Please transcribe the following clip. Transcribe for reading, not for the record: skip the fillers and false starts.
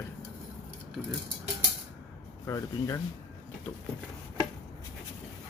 Itu dia. Kalau ada pinggan, tutup.